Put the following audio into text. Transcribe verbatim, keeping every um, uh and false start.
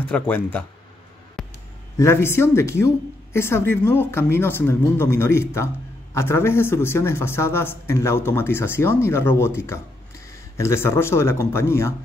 Nuestra cuenta. La visión de Q es abrir nuevos caminos en el mundo minorista a través de soluciones basadas en la automatización y la robótica. El desarrollo de la compañía.